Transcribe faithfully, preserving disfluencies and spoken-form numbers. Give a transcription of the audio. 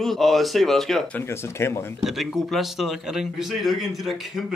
Ud og se, hvad der sker. Fanden kan jeg sætte kameraet hen? Er det ikke en god plads stadig? Er det ikke? Vi kan se, det er jo ikke en af de der kæmpe.